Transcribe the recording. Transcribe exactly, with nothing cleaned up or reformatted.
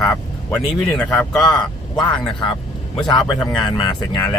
ครับวันนี้พี่หนึ่งนะครับก็ว่างนะครับ เมื่อเช้าไปทำงานมาเสร็จงานแล้ว